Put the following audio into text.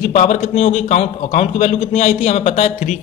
की पावर कितनी होगी, काउंट, और काउंट की वैल्यू कितनी आई थी हमें पता है 3।